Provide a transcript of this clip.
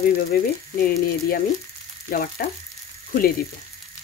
এভাবে নেড়ে নিয়ে দিয়ে আমি জমাটটা খুলে দিব।